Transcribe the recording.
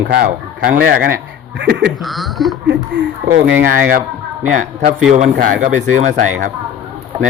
ข้าวครั้งแรกนะเนี่ย โอ้ง่ายๆครับ เนี่ย ถ้าฟิวส์มันขาดก็ไปซื้อมาใส่ครับ ใน